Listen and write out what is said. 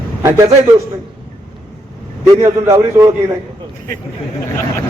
आणि त्याचाही दोष नाही, त्यांनी अजून राहुरीच ओळखली नाही.